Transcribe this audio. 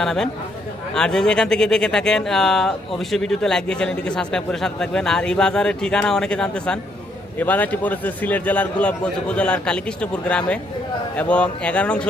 জানাবেন। আর যে যেখান থেকে দেখে থাকেন অবশ্যই ভিডিওতে লাইক দিয়ে চ্যানেলটিকে সাবস্ক্রাইব করে সাথে থাকবেন। আর এই বাজারের ঠিকানা অনেকে জানতে চান, এই বাজারটি পড়েছে সিলেট জেলার গোলাপগঞ্জ উপজেলার কালীকৃষ্ণপুর গ্রামে এবং 11 নং।